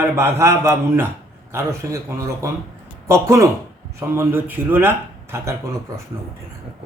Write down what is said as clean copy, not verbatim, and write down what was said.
বাঘা বা মুন্না কারোর সঙ্গে কোনো রকম কখনো সম্বন্ধ ছিল না, থাকার কোনো প্রশ্ন ওঠে না।